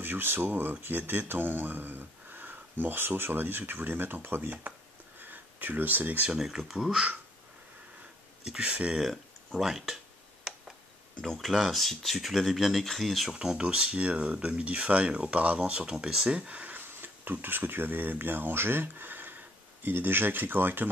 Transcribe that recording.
Viewsaw qui était ton morceau sur la liste que tu voulais mettre en premier. Tu le sélectionnes avec le push et tu fais Write. Donc là, si tu l'avais bien écrit sur ton dossier de Midify auparavant sur ton PC, tout ce que tu avais bien rangé, il est déjà écrit correctement.